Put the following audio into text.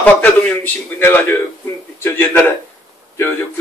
박 대통령 신부 내가 저 옛날에.